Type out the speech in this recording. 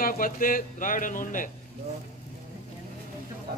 10, Dravidan 1.